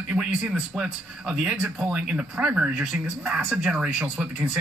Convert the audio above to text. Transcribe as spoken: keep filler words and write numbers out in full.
What you see in the splits of the exit polling in the primaries, you're seeing this massive generational split between.